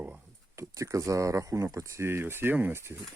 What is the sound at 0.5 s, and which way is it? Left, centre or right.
Speech, right.